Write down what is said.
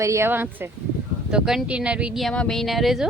વાંચશે. તો કન્ટેનર વિડીયામાં બન્યા રહેજો.